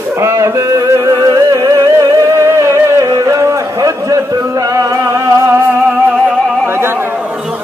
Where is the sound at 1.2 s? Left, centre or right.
Right.